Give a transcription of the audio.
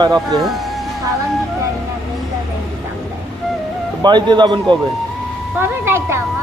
রাত্রে? পালন দিতে পারি না, তো বাড়িতে যাবেন কবে? কবে যাইতাম?